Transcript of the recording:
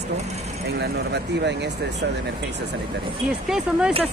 En la normativa en este estado de emergencia sanitaria. Si es que eso no es así.